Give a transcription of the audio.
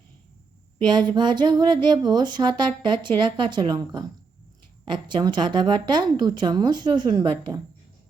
পেঁয়াজ ভাজা হলে দেব 7-8টা চেরা কাঁচা লঙ্কা, 1 চামচ আদা বাটা, 2 চামচ রসুন বাটা।